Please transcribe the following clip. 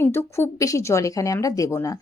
কিন্তু খুব বেশি জল এখানে আমরা দেব না।